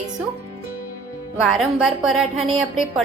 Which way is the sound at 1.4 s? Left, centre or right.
Centre.